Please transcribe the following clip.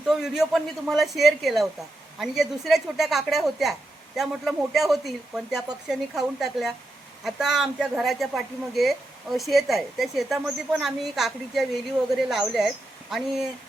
तो व्हिडिओ पण मी तुम्हाला शेअर केला होता. आणि ज्या दुसऱ्या छोट्या काकड्या होत्या त्या म्हटलं मोठ्या होतील, पण त्या पक्ष्यांनी खाऊन टाकल्या. आता आमच्या घराच्या पाठीमागे शेत आहे, त्या शेतामध्ये पण आम्ही काकडीच्या वेली वगैरे लावल्या आहेत. आणि